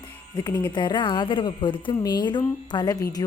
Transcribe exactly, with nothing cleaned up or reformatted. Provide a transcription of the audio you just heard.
இதுக்கு நீங்கள் தர ஆதரவை பொறுத்து மேலும் பல வீடியோ.